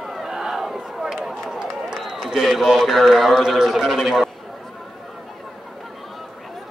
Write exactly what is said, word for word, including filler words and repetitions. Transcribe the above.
Contains the ball carrier, however, there is a penalty mark.